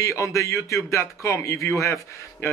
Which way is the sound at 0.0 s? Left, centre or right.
Left.